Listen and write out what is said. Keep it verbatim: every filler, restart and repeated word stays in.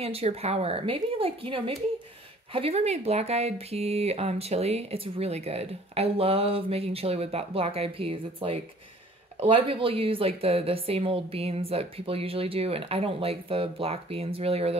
Into your power. Maybe like, you know, maybe, have you ever made black-eyed pea um, chili? It's really good. I love making chili with black-eyed peas. It's like, a lot of people use like the, the same old beans that people usually do, and I don't like the black beans really, or the